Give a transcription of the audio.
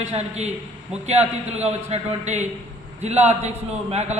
సమావేశానికి ముఖ్య అతిథులుగా వచ్చినటువంటి జిల్లా అధ్యక్షులు మేకల.